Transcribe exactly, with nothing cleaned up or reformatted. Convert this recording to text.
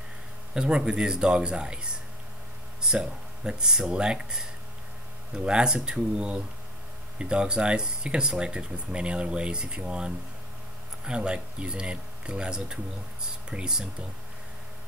Let's work with this dog's eyes. So let's select the lasso tool, the dog's eyes. You can select it with many other ways if you want. I like using it, the lasso tool. It's pretty simple.